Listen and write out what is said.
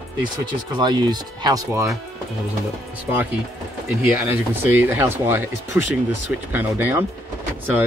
These switches, because I used house wire, because I was on the Sparky in here, and as you can see, the house wire is pushing the switch panel down. So